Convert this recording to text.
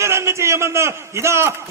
തന്നെ ചെയ്യുമെന്ന് ഇതാ.